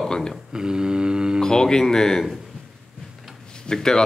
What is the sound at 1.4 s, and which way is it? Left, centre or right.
Speech, left.